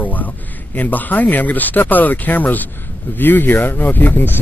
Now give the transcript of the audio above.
A while. And behind me, I'm going to step out of the camera's view here. I don't know if you can see.